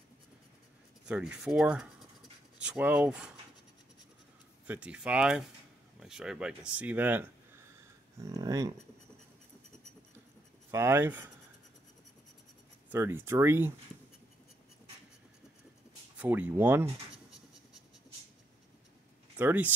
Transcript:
34, 12, 55. Make sure everybody can see that. All right. 5, 33, 41, 36.